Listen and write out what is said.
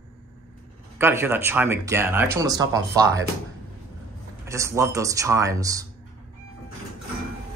Gotta hear that chime again. I actually want to stop on 5. I just love those chimes.